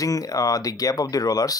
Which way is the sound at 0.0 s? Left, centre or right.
Left.